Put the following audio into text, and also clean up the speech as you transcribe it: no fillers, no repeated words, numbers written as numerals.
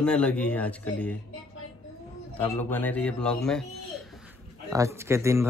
लगी है आजकल ये। तो आप लोग बने रहिए ब्लॉग में। आज के दिन।